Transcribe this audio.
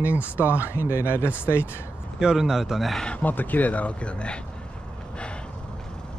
Star in the United States. 夜になるとね、もっと綺麗だろうけどね。